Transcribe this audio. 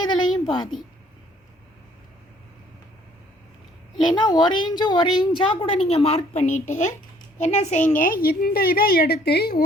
இதுலேயும் பாதி. இல்லைன்னா ஒரு இன்ச்சு ஒரு இன்ச்சாக கூட நீங்கள் மார்க் பண்ணிவிட்டு என்ன செய்யுங்க, இந்த இதை எடுத்து.